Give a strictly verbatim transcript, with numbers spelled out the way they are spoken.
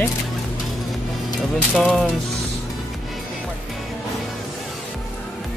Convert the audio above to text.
Robinsons.